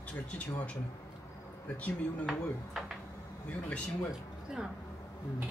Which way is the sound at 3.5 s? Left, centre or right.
Centre.